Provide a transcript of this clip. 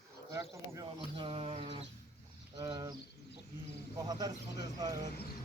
Bo jak to mówią, bohaterstwo to jest.